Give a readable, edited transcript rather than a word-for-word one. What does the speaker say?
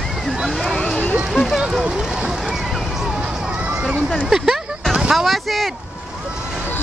Pregúntale. How was it?